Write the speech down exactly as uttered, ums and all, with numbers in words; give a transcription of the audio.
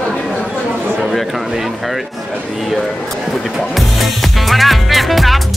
So we are currently in Harrods at the uh, food department. When I said stop.